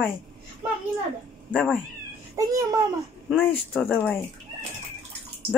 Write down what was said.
Мам, не надо. Давай. Да не, мама. Ну и что, давай.